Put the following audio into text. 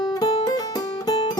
(no speech)